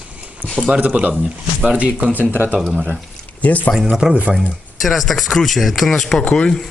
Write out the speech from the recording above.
Bardzo podobnie. Bardziej koncentratowy może. Jest fajny, naprawdę fajny. Teraz tak w skrócie, to nasz pokój.